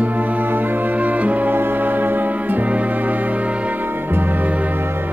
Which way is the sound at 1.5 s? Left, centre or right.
Right.